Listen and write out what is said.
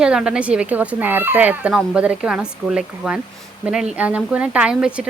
അതുകൊണ്ട് തന്നെ ശിവയ്ക്ക് കുറച്ച് നേരത്തെ എത്തണം, 9:30 വേണം സ്കൂളിലേക്ക് പോകാൻ. പിന്നെ നമുക്ക് പിന്നെ ടൈം വെച്ചിട്ട്.